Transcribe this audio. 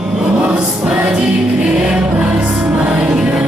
Господи, крепость моя.